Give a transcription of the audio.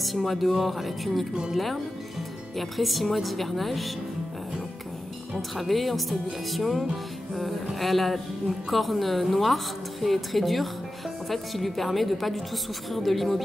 6 mois dehors avec uniquement de l'herbe, et après 6 mois d'hivernage, donc entravée, en stabulation. Elle a une corne noire très, très dure, en fait, qui lui permet de ne pas du tout souffrir de l'immobilisation.